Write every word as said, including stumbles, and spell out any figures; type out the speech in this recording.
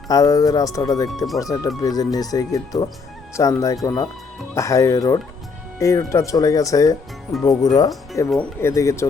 আর রাস্তাটা দেখতে পাচ্ছেন, এটা ব্রিজের নিচেই কিন্তু চান্দাইকোনা হাইওয়ে রোড। এই রোডটা চলে গেছে বগুড়া এবং এদিকে চলে।